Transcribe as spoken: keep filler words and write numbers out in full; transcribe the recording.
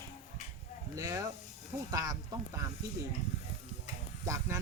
แล้วผู้ตามต้องตามที่ดิน จากนั้น